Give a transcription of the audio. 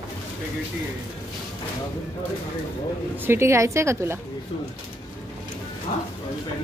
स्वीटी, घ्यायचंय का तुला?